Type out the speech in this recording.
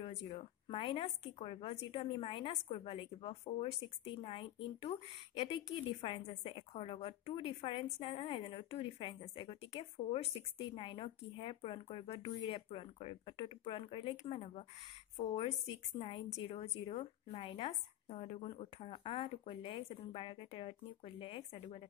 0 minus কি কৰিব? যিটো আমি মাইনাছ কৰিব লাগিব, 469 ইনটু, ইয়াতে কি ডিফাৰেঞ্চ আছে? 100ৰ লগত 2 ডিফাৰেঞ্চ নাই জানো? 2 ডিফাৰেঞ্চ আছে। গতিকে 469ক কিহেৰে পূৰণ কৰিব? 2ৰে পূৰণ কৰিব। তো পূৰণ কৰিলে কিমান হ'ব? 46900 মাইনাছ 9 দুগুণ 18, 8 কৰিলে এক্স, দুগুণ 12 13, 3 কৰিলে এক্স, দুগুণ।